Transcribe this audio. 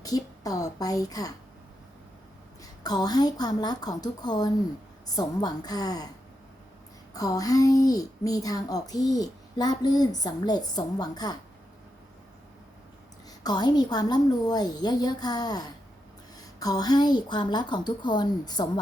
คลิปต่อไปค่ะ ขอให้ความรักของทุกคนสมหวังค่ะ ขอให้มีทางออกที่ราบรื่นสำเร็จสมหวังค่ะ ขอให้มีความร่ำรวยเยอะๆค่ะ ขอให้ความรักของทุกคนสมหวัง